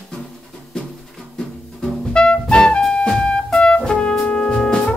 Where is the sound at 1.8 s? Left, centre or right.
Centre.